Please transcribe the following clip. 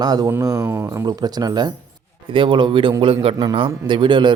அது ஒன்றும் நம்மளுக்கு பிரச்சனை இல்லை. இதே போல் வீடு உங்களுக்கும் கட்டணுன்னா இந்த வீடியோவில்.